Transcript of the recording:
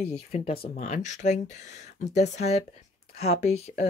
Ich finde das immer anstrengend und deshalb habe ich